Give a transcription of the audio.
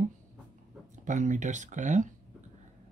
Per meter square.